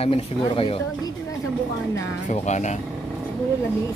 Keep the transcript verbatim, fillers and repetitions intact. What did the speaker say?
Amin na siguro kayo. Dito, dito lang sa Bukana. Sa Bukana. Siguro labing.